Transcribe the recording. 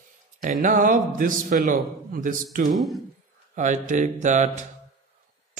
And now this fellow, this 2, I take that.